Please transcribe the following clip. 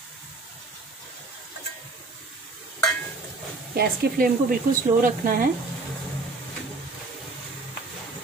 Gas की flame को बिल्कुल स्लो रखना है।